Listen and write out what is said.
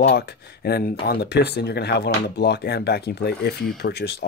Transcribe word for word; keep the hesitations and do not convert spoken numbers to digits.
Block, and then on the piston you're gonna have one on the block and backing plate if you purchased.